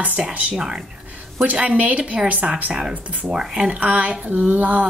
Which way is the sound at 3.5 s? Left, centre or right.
Right.